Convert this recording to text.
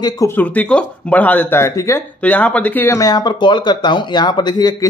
की खूबसूरती को बढ़ा देता है, ठीक है। तो यहाँ पर देखिएगा मैं यहाँ पर कॉल करता हूँ, यहाँ पर देखिएगा।